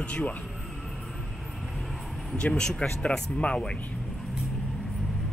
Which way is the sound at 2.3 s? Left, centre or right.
Left.